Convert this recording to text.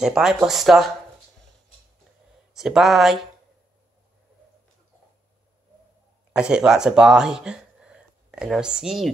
Say bye, Bluster. Say bye. I take that's a bye. And I'll see you.